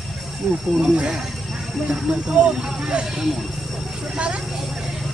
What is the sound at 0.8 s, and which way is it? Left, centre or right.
Speech, right.